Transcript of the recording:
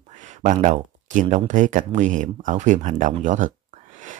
Ban đầu chuyên đóng thế cảnh nguy hiểm ở phim hành động võ thuật.